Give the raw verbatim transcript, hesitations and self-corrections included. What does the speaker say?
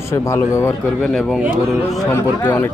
অবশ্যই ভালো ব্যবহার করবেন এবং গরুর সম্পর্কে অনেক।